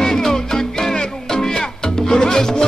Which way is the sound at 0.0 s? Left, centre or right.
Centre.